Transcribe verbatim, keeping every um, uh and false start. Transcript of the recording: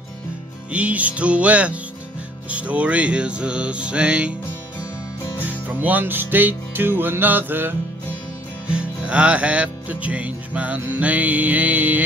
East to west, the story is the same. From one state to another, I have to change my name.